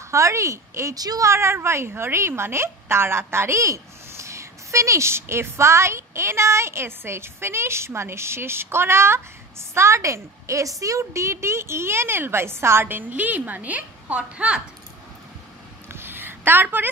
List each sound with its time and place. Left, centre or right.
0.1 s a woman's voice: right
9.8 s a woman's voice: right
13.1 s a woman's voice: right
15.9 s a sound: right